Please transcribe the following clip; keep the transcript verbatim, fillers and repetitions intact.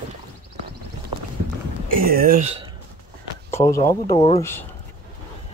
is close all the doors.